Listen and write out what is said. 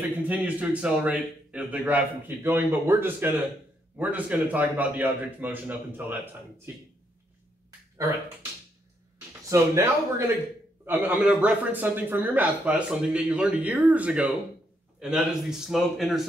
If it continues to accelerate, the graph will keep going, but we're just gonna talk about the object's motion up until that time t. All right. So now I'm gonna reference something from your math class, something that you learned years ago, and that is the slope-intercept.